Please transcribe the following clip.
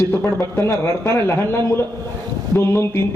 चित्रपट बघताना रडताना लहान लहान मुलं, दोन दोन तीन.